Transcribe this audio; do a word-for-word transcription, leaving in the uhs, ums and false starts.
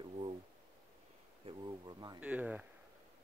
It will, it will remain. Yeah.